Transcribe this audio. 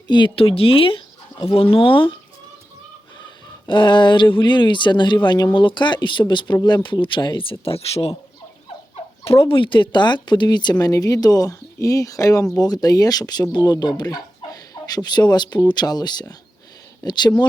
І тоді воно регулюється нагрівання молока, і все без проблем виходить. Так що пробуйте так, подивіться мене відео, і хай вам Бог дає, щоб все було добре, щоб все у вас получалося. Чи можна